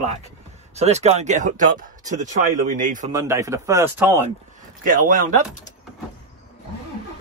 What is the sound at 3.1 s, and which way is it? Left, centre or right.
Speech, centre.